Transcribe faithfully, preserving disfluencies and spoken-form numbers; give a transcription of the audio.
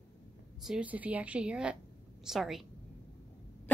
Zeus, if you actually hear it, sorry.